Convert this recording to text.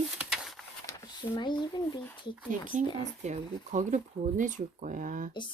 She might even be taking us there. Taking us there. 우리 거기를 보내줄 거야.